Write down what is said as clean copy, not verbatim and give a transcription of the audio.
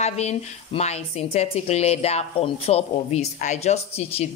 Having my synthetic leather on top of it. I just stitch it.